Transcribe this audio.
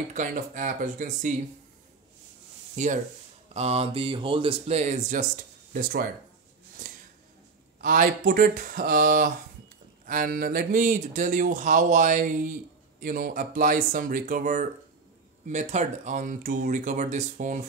Kind of app. As you can see here, the whole display is just destroyed. I put it and let me tell you how I apply some recover method on to recover this phone.